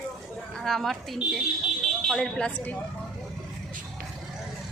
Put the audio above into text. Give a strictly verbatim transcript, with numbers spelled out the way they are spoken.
আর আমার তিনটে ফলের প্লাস্টিক।